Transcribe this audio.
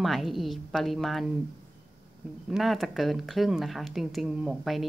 ไหมอีกปริมาณ น่าจะเกินครึ่งนะคะ จริงๆหมวกใบนี้